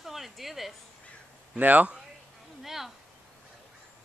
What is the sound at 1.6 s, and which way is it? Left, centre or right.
Speech, right.